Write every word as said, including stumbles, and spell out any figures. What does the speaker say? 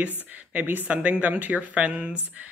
Maybe sending them to your friends.